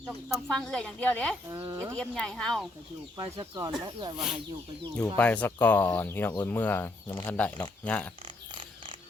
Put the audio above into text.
ต้องฟังเอื้อยอย่างเดียวเด้ เออ ATM ใหญ่เฮา ก็อยู่ไปซะก่อนแล้วเอื้อยว่าให้อยู่ก็อยู่ อยู่ไปซะก่อนพี่น้องเอ้ย เมือยังบ่ทันได้ดอก ยาก